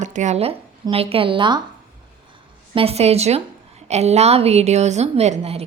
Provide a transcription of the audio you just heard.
അമർത്തിയാൽ നിങ്ങൾക്ക് എല്ലാ മെസ്സേജും എല്ലാ വീഡിയോസും വരുന്നതായിരിക്കും.